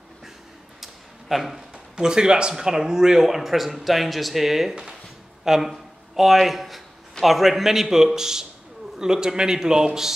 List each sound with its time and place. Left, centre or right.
1.3 s speech: centre
2.0 s speech: centre